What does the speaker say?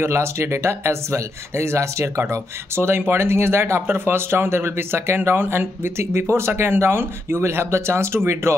Your last year data as well, that is last year cutoff. So the important thing is that after first round there will be second round, and before second round you will have the chance to withdraw.